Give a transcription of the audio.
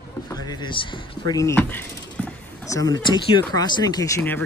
But it is pretty neat. So I'm going to take you across it in case you never